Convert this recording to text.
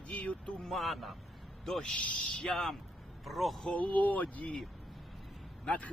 Дію туманам, дощам, прохолоді.